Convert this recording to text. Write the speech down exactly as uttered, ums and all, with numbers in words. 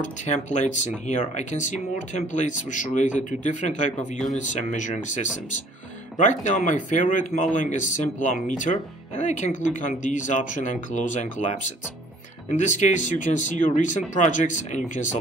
Templates in here. I can see more templates which related to different type of units and measuring systems. Right now my favorite modeling is simple on meter, and I can click on these options and close and collapse it. In this case, you can see your recent projects and you can select.